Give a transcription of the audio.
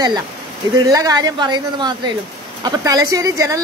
ഇതുള്ള കാര്യം പറയുന്നത് മാത്രമേ ഉള്ളൂ. അപ്പൊ തലശ്ശേരി ജനറൽ